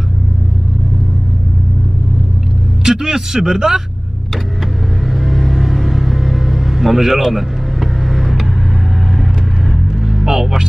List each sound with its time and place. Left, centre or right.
2.8 s speech: centre
5.0 s vehicle: centre
10.0 s vehicle: centre